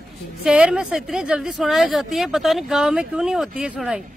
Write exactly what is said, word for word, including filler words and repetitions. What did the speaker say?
शहर में इतनी जल्दी सुनाई जाती है, पता नहीं गांव में क्यों नहीं होती है सुनाई।